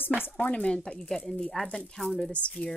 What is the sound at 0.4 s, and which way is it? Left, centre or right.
Speech, left.